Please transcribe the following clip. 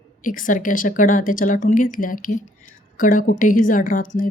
एकसारख्या अशा कडा त्याच्या लाटून घेतल्या की कडा कुठेही जाड राहत नाही.